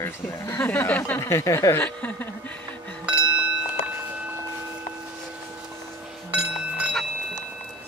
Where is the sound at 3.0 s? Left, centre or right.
Centre.